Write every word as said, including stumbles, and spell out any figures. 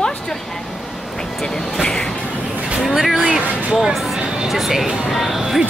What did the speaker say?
Washed your hands. I didn't. We literally both just ate. We